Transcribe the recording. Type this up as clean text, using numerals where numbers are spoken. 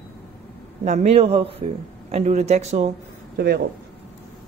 Naar middelhoog vuur. En doe de deksel er weer op.